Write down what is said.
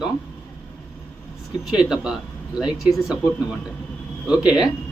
Skip చేయొద్దబ్బా, like చేసి support నువ్వంటే. Okay.